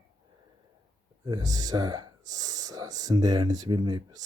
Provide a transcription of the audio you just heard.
Sizin dəyərinizi bilməyib.